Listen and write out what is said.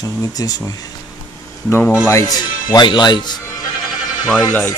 Look this way. Normal lights, white lights, white lights.